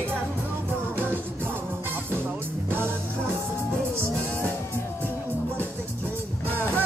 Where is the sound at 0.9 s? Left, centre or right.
Right.